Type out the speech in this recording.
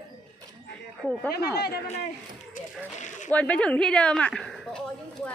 ครูก็หอบ วนไปถึงที่เดิมอ่ะ